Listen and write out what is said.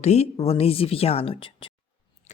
Вони зів'януть.